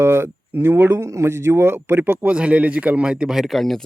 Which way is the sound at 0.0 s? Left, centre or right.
Right.